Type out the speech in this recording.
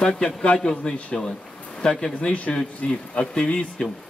Так як Катю знищили, так як знищують всіх активістів.